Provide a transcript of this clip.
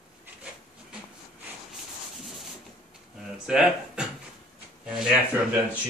That's that. And after I'm done